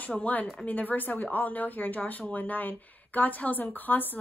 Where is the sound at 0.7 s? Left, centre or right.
Left.